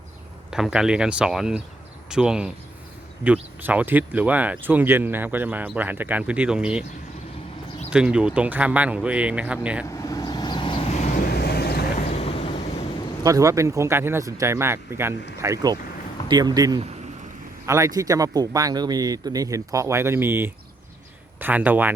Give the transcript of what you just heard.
ทำการเรียนการสอนช่วง หยุดเสาร์อาทิตย์หรือว่าช่วงเย็นนะครับ ก็จะมาบริหารจัดการพื้นที่ตรงนี้ ซึ่งอยู่ตรงข้ามบ้านของตัวเองนะครับเนี่ยฮะ ก็ถือว่าเป็นโครงการที่น่าสนใจมากเป็นการไถกลบเตรียมดิน อะไรที่จะมาปลูกบ้างแล้วก็มีตัวนี้เห็นเพาะไว้ก็จะมี ทานตะวัน